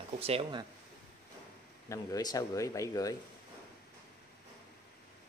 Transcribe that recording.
Cốt xéo ha, 5,5, 6,5, 7,5.